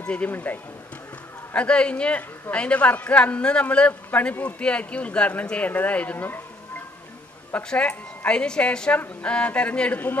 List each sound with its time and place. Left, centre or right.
0.0 s speech: left
0.3 s speech: left
1.5 s speech: left
7.5 s speech: left